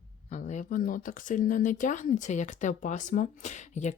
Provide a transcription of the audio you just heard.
Але воно так сильно не тягнеться, як те пасмо, яке.